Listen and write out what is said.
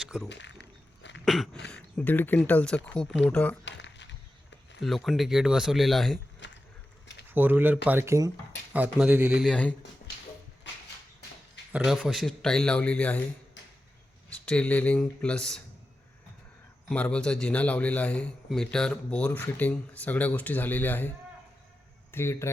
करू. 1.5 क्विंटलचं खूप मोठं लोखंडी गेट बसवलेलं आहे. Four wheeler parking आतमध्ये दिलेली आहे. रफ अशी टाईल लावलेली आहे. Steel railing plus मार्बलचा जिना लावलेला आहे. Metre, bore fitting सगळ्या गोष्टी झालेल्या आहे. Three track.